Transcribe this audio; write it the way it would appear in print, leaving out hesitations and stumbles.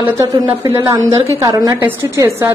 వాళ్ళతో ఉన్న పిల్లలందరికీ కరోనా టెస్ట్ చేశారు.